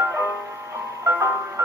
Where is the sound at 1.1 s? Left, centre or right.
Right.